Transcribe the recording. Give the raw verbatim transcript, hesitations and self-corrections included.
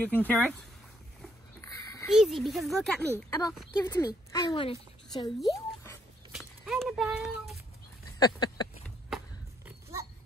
You can carry it? Easy, because look at me. Abel, give it to me. I want to show you. Annabelle. Look.